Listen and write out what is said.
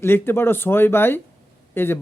লিখতে পারো 6 বাই এই যে।